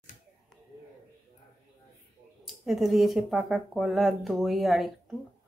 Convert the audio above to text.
এতে দিয়েছি পাকা কলা, দই আর একটু।